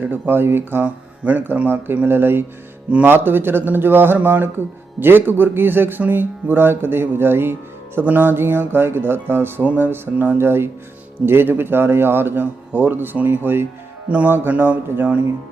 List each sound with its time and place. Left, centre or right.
0.0 s speech: right
0.9 s speech: right
10.3 s speech: right
14.1 s speech: right